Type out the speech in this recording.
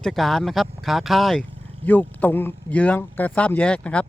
กิจการนะครับขาค่ายอยู่ตรงเยื้องกระซ้ำแยกนะครับ